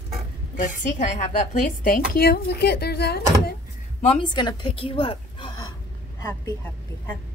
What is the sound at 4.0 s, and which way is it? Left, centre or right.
A woman's voice, left.